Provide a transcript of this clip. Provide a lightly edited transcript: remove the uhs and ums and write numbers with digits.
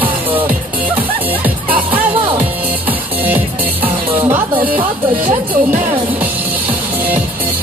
I'm a motherfucker gentleman.